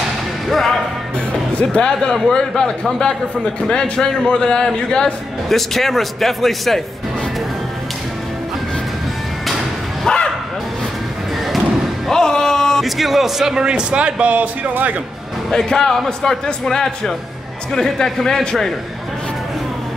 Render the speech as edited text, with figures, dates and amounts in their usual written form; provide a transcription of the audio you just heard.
You're out. Is it bad that I'm worried about a comebacker from the command trainer more than I am you guys? This camera's definitely safe. Oh! He's getting little submarine slide balls. He don't like them. Hey, Kyle, I'm gonna start this one at you. It's gonna hit that command trainer.